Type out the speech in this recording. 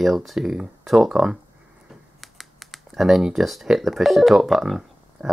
Be able to talk on, and then you just hit the push to talk button.